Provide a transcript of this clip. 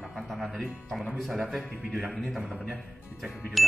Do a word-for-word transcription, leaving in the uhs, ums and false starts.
Menggunakan tangan. Jadi teman-teman bisa lihat ya di video yang ini teman-teman ya, dicek video yang